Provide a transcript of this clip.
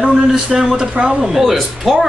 Don't understand what the problem is. Oh, there's porn.